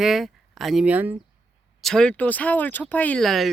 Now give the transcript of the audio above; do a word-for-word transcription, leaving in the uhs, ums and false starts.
아니면 절도 사월 초파일 날.